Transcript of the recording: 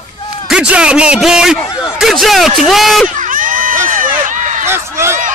Good job, little boy. Good job, Terrell. That's right. That's right.